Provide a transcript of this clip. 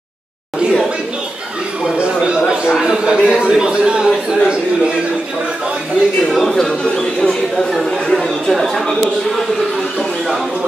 También estuvimos ahí. Bien que se rompió porque creo que está luchar la chamba, creo que.